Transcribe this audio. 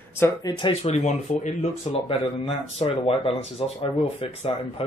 So it tastes really wonderful. It looks a lot better than that. Sorry the white balance is off. I will fix that in post.